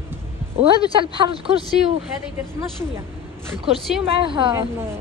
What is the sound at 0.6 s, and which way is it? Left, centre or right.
Speech, centre.